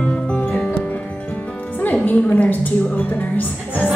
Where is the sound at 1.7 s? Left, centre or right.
Left.